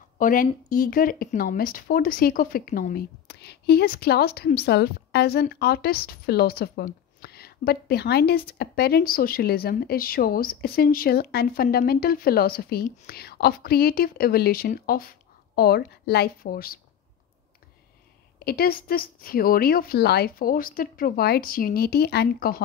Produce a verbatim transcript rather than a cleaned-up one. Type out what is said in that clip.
Or an eager economist for the sake of economy. He has classed himself as an artist philosopher. But behind his apparent socialism is Shaw's essential and fundamental philosophy of creative evolution of or life force. It is this theory of life force that provides unity and cohesion.